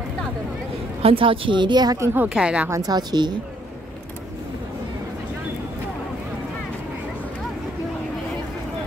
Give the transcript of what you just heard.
环草市，你爱较紧好起来啦，环草市。